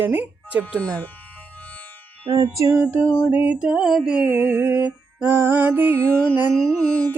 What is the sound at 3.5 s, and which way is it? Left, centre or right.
Mantra, centre.